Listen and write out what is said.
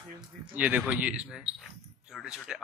ये देखो, ये इसमें छोटे छोटे।